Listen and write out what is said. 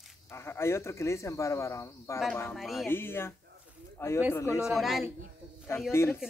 Ajá, hay otro que le dicen Barba María. Hay otro que le dicen Coral. Hay otro que